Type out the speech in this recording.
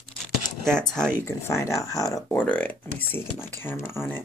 That's how you can find out how to order it. Let me see, get my camera on it.